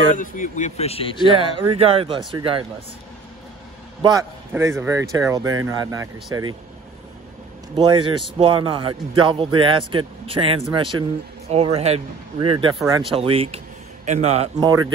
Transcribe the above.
Regardless, we appreciate you. Yeah, regardless. But today's a very terrible day in Rodnocker City. Blazer spun a double gasket transmission overhead rear differential leak, and the motor